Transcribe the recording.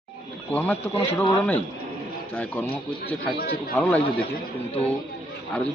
কর্মের তো কোনো ছোটো বড় নেই, তাই কর্ম করছে, খাচ্ছে, খুব ভালো লাগছে দেখে। কিন্তু আর যদি।